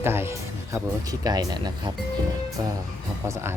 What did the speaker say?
ไก่นะครับหรือว่าขี้ไก่เนี่ยนะครับ ก็ทำความสะอาด